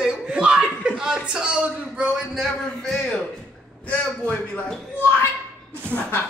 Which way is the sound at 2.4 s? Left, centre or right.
Centre.